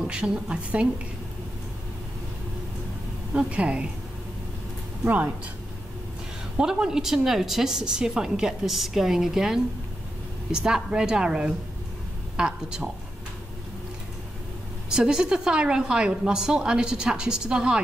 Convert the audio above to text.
Function, I think. Okay, right. What I want you to notice, let's see if I can get this going again, is that red arrow at the top. So this is the thyrohyoid muscle, and it attaches to the